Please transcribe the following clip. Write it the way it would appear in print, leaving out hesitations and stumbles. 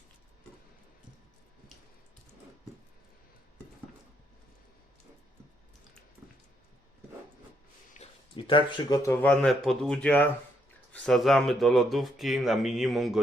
I tak przygotowane podudzia wsadzamy do lodówki na minimum.